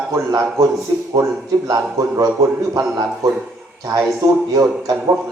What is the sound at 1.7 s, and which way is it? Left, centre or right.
Speech, right.